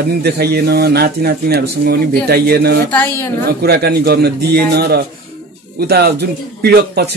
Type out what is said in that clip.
देखाइएन, नाति नातिनीहरूसँग पनि भेटाइएन, कुराकानी गर्न दिएन र उता जुन पीडक पक्ष।